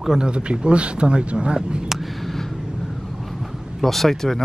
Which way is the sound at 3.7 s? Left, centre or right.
Centre.